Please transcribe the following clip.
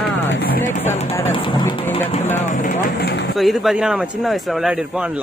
Snakes and ladders அப்படின்னு இந்த இடத்துல வந்திருக்கோம். ஸோ இது பார்த்தீங்கன்னா நம்ம சின்ன வயசில் விளையாடி இருப்போம். அண்ட்